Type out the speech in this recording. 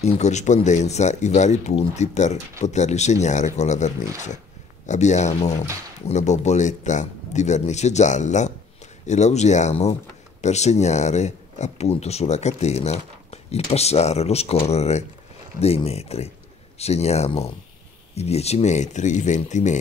In corrispondenza i vari punti per poterli segnare con la vernice. Abbiamo una bomboletta di vernice gialla e la usiamo per segnare appunto sulla catena il passare, lo scorrere dei metri. Segniamo i 10 metri, i 20 metri.